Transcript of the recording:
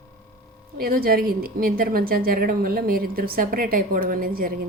ఏదో జరిగింది మీ ఇద్దరి మధ్య జరగడం వల్ల మీరిద్దరు సెపరేట్ అయిపోవడం అనేది జరిగింది.